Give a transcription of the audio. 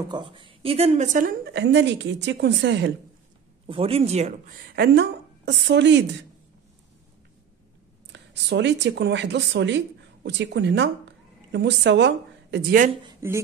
Corps. إذا مثلا عندنا liquide تيكون ساهل volume ديالو، عندنا ال solide، ال solide تيكون واحد ال solide وتيكون هنا المستوى ديال.